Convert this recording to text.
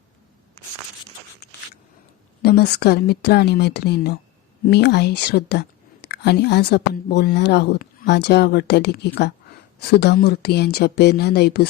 नमस्कार मित्र आणि मैत्रिणींनो, मी आहे श्रद्धा आणि आज आपण बोलणार आहोत माझ्या आवडत्या लेखिका सुधा मूर्ती यांच्या प्रेरणादायी पुस्तक.